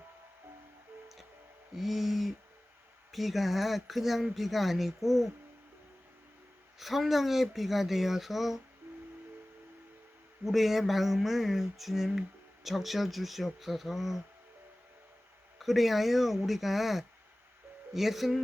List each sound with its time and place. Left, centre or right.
1.7 s speech: centre
6.7 s speech: centre
8.9 s music: right
10.4 s speech: centre
15.5 s speech: centre